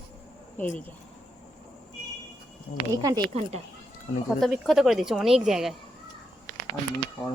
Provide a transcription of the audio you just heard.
এইদিকে, এইখানটা এইখানটা ক্ষত বিক্ষত করে দিয়েছে অনেক জায়গায়। আর নেই খাওয়ার।